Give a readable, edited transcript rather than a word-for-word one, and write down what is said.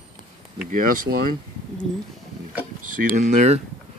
The gas line, see in there.